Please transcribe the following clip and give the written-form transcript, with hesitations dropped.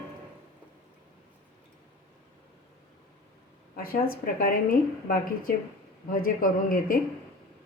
अशाच प्रकारे मी बाकीचे भजे करून घेते.